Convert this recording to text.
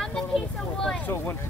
On the piece of wood. So one.